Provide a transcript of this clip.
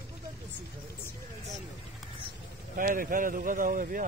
خیر، خیر، تو کدا ہوئے پیا۔